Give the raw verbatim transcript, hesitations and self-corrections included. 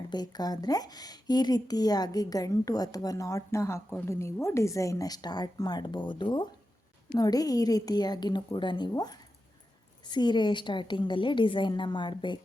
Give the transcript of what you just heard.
ಮಾಡಬೇಕಾದ್ರೆ ಈ ರೀತಿಯಾಗಿ ಗಂಟು ಅಥವಾ ನಾಟ್ನ ಹಾಕ್ಕೊಂಡು ನೀವು ಡಿಸೈನ್ನ ಸ್ಟಾರ್ಟ್ ಮಾಡ್ಬೋದು. ನೋಡಿ, ಈ ರೀತಿಯಾಗಿಯೂ ಕೂಡ ನೀವು ಸೀರೆ ಸ್ಟಾರ್ಟಿಂಗಲ್ಲಿ ಡಿಸೈನ್ನ ಮಾಡಬೇಕು.